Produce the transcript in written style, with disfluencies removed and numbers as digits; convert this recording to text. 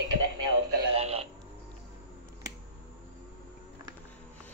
එකට මෙයා ඔෆ් කරලා දාන්න.